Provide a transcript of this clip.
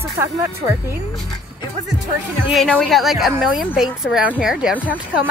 Was talking about twerking. It wasn't twerking. You know, we got like a million banks around here, downtown Tacoma.